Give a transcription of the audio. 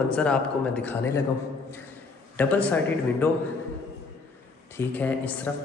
मंज़र आपको मैं दिखाने लगा हूँ। Double sided window, ठीक है, इस तरफ।